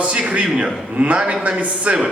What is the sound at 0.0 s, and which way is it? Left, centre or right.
A man's voice, right.